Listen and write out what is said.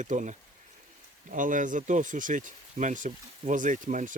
Тони. Але зато сушить менше, возить менше.